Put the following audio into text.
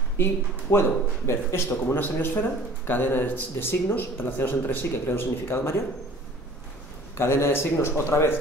Y puedo ver esto como una semiosfera, cadena de signos relacionados entre sí que crean un significado mayor, cadena de signos otra vez.